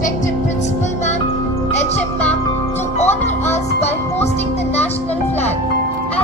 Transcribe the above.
Respected Principal Ma'am, HM Ma'am, to honor us by hosting the national flag.